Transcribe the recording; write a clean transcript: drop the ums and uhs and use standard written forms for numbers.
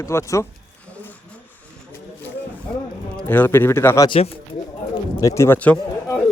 দেখতে পাচ্ছ, এভাবে পেটি পেটি রাখা আছে, দেখতেই পাচ্ছ।